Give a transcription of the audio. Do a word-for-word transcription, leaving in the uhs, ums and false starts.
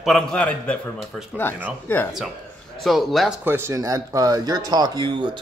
But I'm glad I did that for my first book, Nice. You know? Yeah. So, So last question, at uh, your talk, you